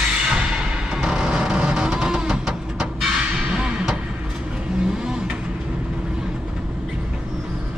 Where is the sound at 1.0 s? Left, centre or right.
Right.